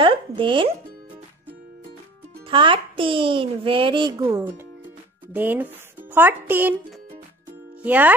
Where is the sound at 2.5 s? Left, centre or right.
Right.